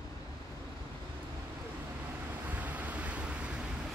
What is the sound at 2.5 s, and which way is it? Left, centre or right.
Vehicle, centre.